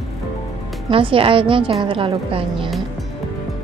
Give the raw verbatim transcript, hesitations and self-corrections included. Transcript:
Ngasih airnya jangan terlalu banyak.